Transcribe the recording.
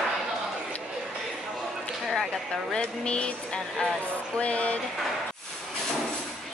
Here I got the rib meat and a squid.